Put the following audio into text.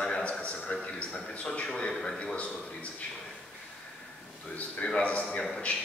Славянска сократились на 500 человек, родилось 130 человек. То есть в три раза почти.